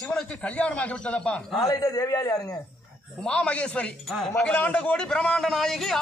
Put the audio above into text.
சிவனுக்கு கல்யாணமாகி விட்டதப்பா. மாலையிட்ட தேவியால் யாருங்க? உமா மகேஸ்வரி, அகிலாண்ட கோடி பிரமாண்ட நாயகி.